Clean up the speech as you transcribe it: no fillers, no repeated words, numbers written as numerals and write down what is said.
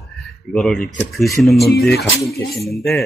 이거를 이렇게 드시는 분들이 가끔 계시는데.